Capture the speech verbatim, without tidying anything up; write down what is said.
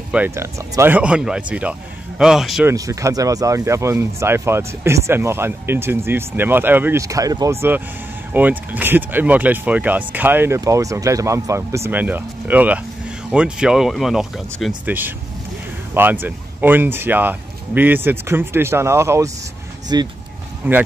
Breakdancer. Zwei On-Rides wieder. Ach, schön, ich kann es einfach sagen, der von Seifert ist einfach am intensivsten. Der macht einfach wirklich keine Pause und geht immer gleich Vollgas. Keine Pause und gleich am Anfang bis zum Ende. Irre. Und vier Euro immer noch ganz günstig. Wahnsinn. Und ja, wie es jetzt künftig danach aussieht, ja,